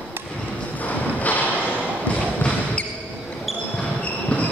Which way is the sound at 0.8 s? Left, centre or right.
Left.